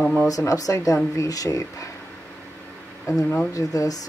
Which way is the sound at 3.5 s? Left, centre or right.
Left.